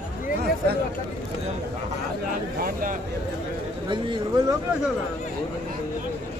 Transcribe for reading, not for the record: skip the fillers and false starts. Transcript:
20 లోపల.